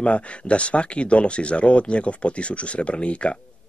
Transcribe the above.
Da svaki donosi za rod njegov po 1000 srebrnika.